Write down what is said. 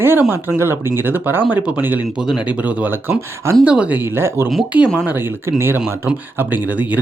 நேர மாற்றங்கள் அப்படிங்கிறது பராமரிப்பு பணிகளின் போது நடைபெறுவது வழக்கம். அந்த வகையில் ஒரு முக்கியமான ரயிலுக்கு நேர மாற்றம் அப்படிங்கிறது.